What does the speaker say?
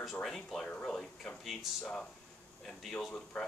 Or any player really competes and deals with pressure.